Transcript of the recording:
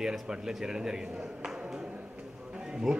TRS పార్టీలో చేరడం జరిగింది.